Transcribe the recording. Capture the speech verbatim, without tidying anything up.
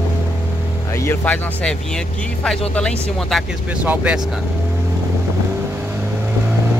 Aí ele faz uma servinha aqui e faz outra lá em cima, onde tá aqueles pessoal pescando.